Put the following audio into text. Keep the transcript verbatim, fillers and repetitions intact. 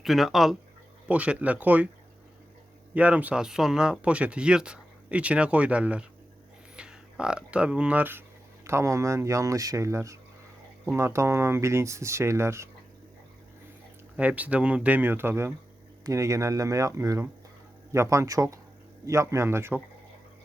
Üstüne al, poşetle koy. Yarım saat sonra poşeti yırt, içine koy derler. Ha, tabii bunlar tamamen yanlış şeyler. Bunlar tamamen bilinçsiz şeyler. Hepsi de bunu demiyor tabii. Yine genelleme yapmıyorum. Yapan çok, yapmayan da çok.